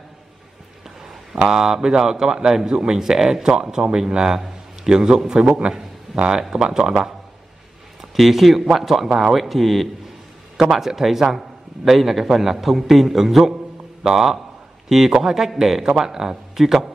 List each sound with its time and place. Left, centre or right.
0.8 s a man's voice: centre; by 5.8 s right
6.1 s a sound: centre
6.5 s speech: right
8.0 s a man's voice: centre
10.7 s a man's voice: centre